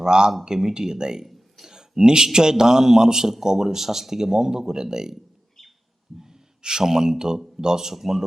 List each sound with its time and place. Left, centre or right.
0.0 s a man's voice: right
6.1 s speech: centre
7.9 s speech: centre